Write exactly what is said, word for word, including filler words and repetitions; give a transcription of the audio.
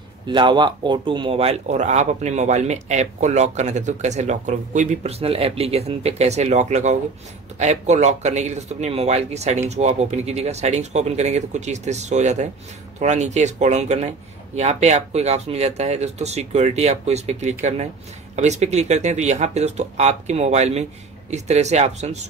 लावा O two mobile और आप अपने मोबाइल में ऐप को लॉक करना चाहते हो, कैसे लॉक करोगे, कोई भी पर्सनल एप्लीकेशन पे कैसे लॉक लगाओगे। तो ऐप को लॉक करने के लिए दोस्तों अपने मोबाइल की सेटिंग्स को आप ओपन कीजिएगा। सेटिंग्स को ओपन करेंगे तो कुछ इस तरह से हो जाता है। थोड़ा नीचे स्क्रॉल डाउन करना है, यहाँ पे आपको एक ऑप्शन मिल जाता है दोस्तों सिक्योरिटी, आपको इस पर क्लिक करना है। अब इस पर क्लिक करते हैं तो यहाँ पे दोस्तों आपके मोबाइल में इस तरह से ऑप्शन।